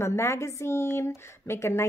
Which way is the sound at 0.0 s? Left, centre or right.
Left.